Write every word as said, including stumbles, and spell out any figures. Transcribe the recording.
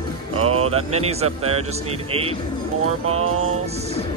Oh, that mini's up there. Just need eight more balls.